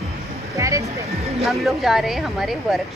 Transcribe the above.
Garage पे. हम लोग जा रहे हैं हमारे वर्क.